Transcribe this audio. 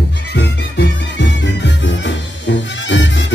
(no speech)